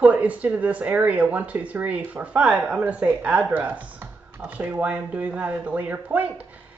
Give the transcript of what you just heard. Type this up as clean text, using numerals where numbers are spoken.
Put, instead of this area 1, 2, 3, 4, 5, I'm going to say address. I'll show you why I'm doing that at a later point.